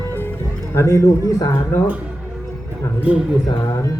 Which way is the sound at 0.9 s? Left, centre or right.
Left.